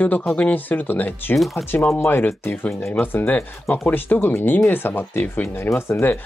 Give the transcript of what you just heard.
ほど確認するとね、18万マイルっていう風になりますんで、まあこれ一組2名様っていう風になりますんで、